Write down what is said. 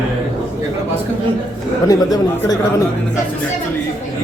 ಬನ್ನಿ, ಮತ್ತೆ ಬನ್ನಿ, ಈ ಕಡೆ, ಈ ಕಡೆ ಬನ್ನಿ. ಆ್ಯಕ್ಚುಲಿ.